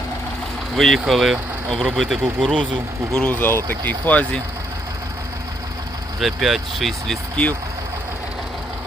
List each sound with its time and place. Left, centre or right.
0.8 s speech: centre
3.2 s speech: left
6.1 s speech: centre